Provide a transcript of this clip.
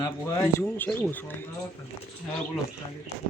ના પોહાય. બીજું છે ઓછું. હા, બોલો.